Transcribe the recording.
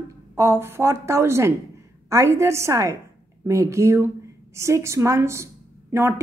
Of 4,000 either side may give 6 months' notice.